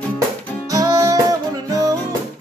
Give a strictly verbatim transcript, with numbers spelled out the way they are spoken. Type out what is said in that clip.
I wanna know.